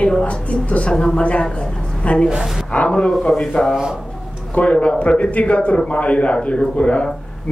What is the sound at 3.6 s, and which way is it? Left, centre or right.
A woman's voice, left.